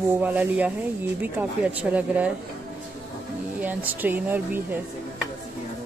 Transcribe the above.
वो वाला लिया है, ये भी काफ़ी अच्छा लग रहा है ये, एंड स्ट्रेनर भी है।